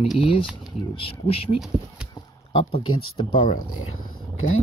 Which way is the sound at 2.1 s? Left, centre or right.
Left.